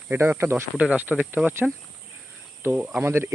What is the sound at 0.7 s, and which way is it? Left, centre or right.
Speech, centre.